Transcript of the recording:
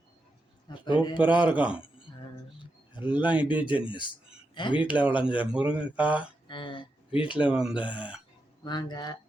சாப்பாடு. சூப்பராக இருக்கும். எல்லாம் இண்டிஜினியஸ். வீட்டில் விளைஞ்ச முருங்கைக்காய், வீட்டில் வந்த மாங்காய்.